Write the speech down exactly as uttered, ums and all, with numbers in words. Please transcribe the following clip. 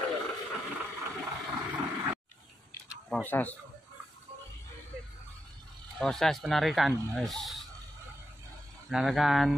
Proses proses penarikan, wis. Penarikan.